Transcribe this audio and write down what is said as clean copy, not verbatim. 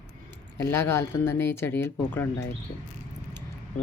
എല്ലാ കാലത്തും തന്നെ ഈ ചെടിയിൽ പൂക്കളുണ്ടായിരിക്കും.